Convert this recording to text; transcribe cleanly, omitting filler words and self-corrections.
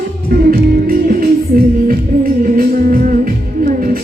యేసుని ప్రేమ.